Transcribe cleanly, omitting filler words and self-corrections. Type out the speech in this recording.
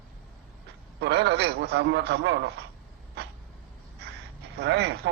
ตัวไหนล่ะเลขมาถามเราเนาะ ตัวไหน